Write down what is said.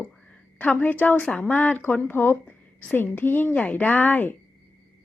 ทำให้เจ้าสามารถค้นพบสิ่งที่ยิ่งใหญ่ได้